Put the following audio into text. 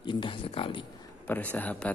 Indah sekali. Persahabatan.